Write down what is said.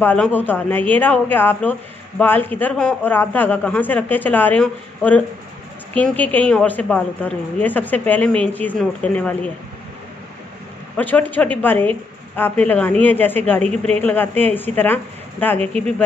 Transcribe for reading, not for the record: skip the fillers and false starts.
बालों को उतारना है। ये ना हो कि आप लोग बाल किधर हों और आप धागा कहाँ से रख के चला रहे हो और स्किन के कहीं और से बाल उतर रहे हों। ये सबसे पहले मेन चीज़ नोट करने वाली है। और छोटी छोटी ब्रेक आपने लगानी है, जैसे गाड़ी की ब्रेक लगाते हैं इसी तरह धागे की भी।